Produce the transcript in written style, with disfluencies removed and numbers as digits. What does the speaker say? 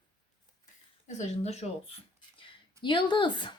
Mesajın da şu olsun. Yıldız.